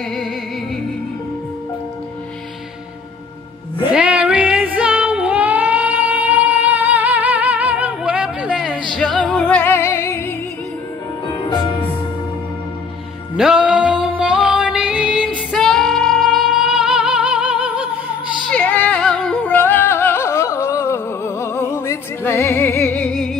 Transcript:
There is a world where pleasure reigns. No morning star shall roam its plain.